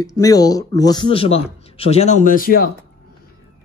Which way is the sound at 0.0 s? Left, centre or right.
Centre.